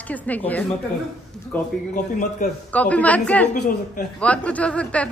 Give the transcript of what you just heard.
किसने किया? कॉपी मत कर। कॉपी मत कर। कॉपी मत कर। बहुत कुछ हो सकता है। बहुत कुछ हो सकता है।